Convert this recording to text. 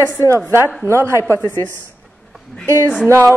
Testing of that null hypothesis is now.